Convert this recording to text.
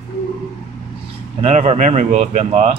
And none of our memory will have been lost.